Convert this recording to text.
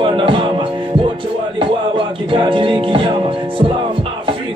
Na mama wote waliuawa kikatili kinyama. Salam Afrika.